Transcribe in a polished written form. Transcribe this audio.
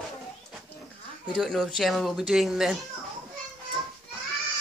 We don't know if Gemma will be doing the.